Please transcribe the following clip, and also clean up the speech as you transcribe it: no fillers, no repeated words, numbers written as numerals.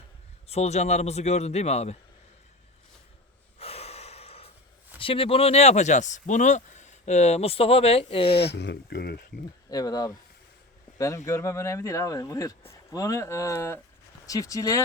Solucanlarımızı gördün değil mi abi? Şimdi bunu ne yapacağız? Bunu Mustafa Bey Şunu görüyorsun değil mi? Evet abi. Benim görmem önemli değil abi. Buyur. Bunu çiftçiliğe.